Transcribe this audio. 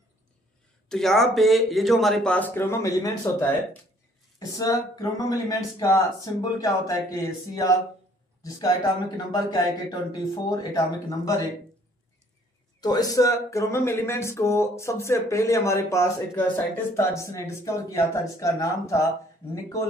तो यहाँ पे ये जो हमारे पास क्रोमियम एलिमेंट्स होता है, इस क्रोमियम एलिमेंट्स का सिंबल क्या होता है कि Cr, जिसका एटॉमिक नंबर क्या है कि 24 एटॉमिक नंबर है। तो इस क्रोमियम एलिमेंट्स को सबसे पहले हमारे पास एक साइंटिस्ट था जिसने डिस्कवर किया था, जिसका नाम था निकोल।